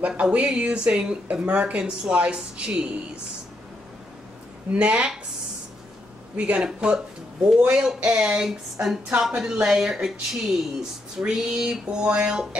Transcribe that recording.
But we're using American sliced cheese. Next, we're going to put boiled eggs on top of the layer of cheese. 3 boiled